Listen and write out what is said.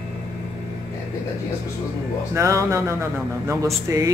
É, pegadinha as pessoas não gostam. Não, não, não, não, não, não. Não gostei.